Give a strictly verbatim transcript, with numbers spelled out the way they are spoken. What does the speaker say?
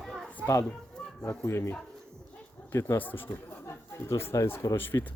Spadł. Brakuje mi piętnastu sztuk. Jutro wstaję, skoro świt.